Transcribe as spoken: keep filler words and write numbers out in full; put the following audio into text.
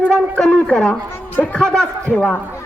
निदान कमी करा, एखादाच ठेवा.